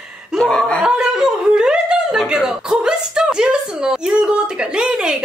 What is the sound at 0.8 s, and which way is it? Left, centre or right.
Speech, centre.